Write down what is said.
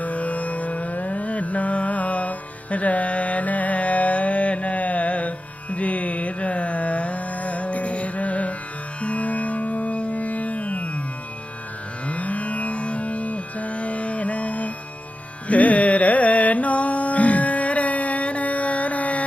Na re na na ri re re. Re na re na.